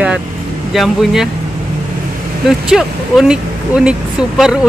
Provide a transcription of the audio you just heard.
Lihat jambunya lucu, unik, unik, super.